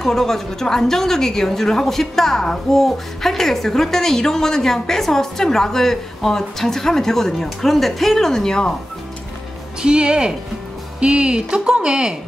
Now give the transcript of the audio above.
걸어가지고 좀 안정적이게 연주를 하고 싶다고 할 때가 있어요. 그럴 때는 이런 거는 그냥 빼서 strap lock을 장착하면 되거든요. 그런데 테일러는요, 뒤에 이 뚜껑에